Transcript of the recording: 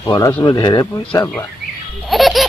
परस में ढेरे पैसा बा।